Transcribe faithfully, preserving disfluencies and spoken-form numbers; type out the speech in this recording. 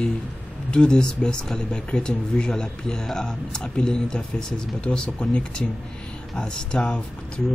Do this basically by creating visual appear, um, appealing interfaces, but also connecting uh, staff through.